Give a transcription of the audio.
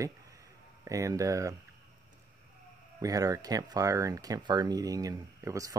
And we had our campfire and campfire meeting, and it was fun.